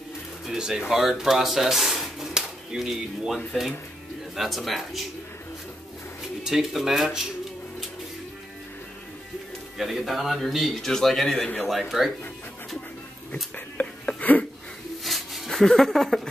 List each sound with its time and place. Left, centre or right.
0.5 s speech: centre
4.4 s speech: centre
6.4 s speech: centre
9.8 s speech: centre
13.3 s a sound: left
15.0 s a sound: centre
15.6 s speech: centre